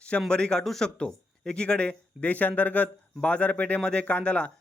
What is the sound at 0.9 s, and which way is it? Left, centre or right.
A man's voice, centre.